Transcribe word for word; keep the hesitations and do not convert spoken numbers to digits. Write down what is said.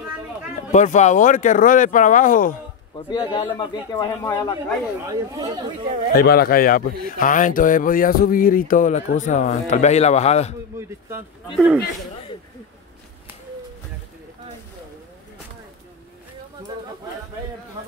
Por favor, que ruede para abajo. Por vida, dale más bien que bajemos allá a la calle. Ahí va la calle ya, pues. Ah, entonces podía subir y toda la cosa, va. Tal vez ahí la bajada. Muy, muy distante.